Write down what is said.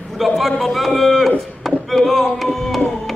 הוא דפק בדלת ולא ענו.